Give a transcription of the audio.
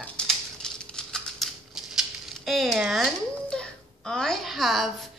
And I have